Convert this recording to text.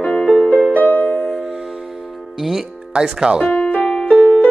E a escala.